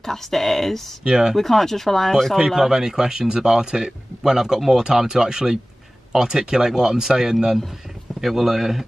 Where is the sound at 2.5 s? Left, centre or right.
Centre.